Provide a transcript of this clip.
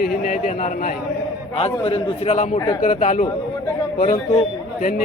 न्याय देणार नाही. आजपर्यंत दुसऱ्याला मोठं करत आलो, परंतु त्यांनी.